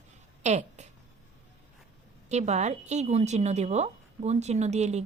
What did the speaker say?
1। এবার এই গুণ চিহ্ন দেব, গুণ চিহ্ন দিয়ে লিখব।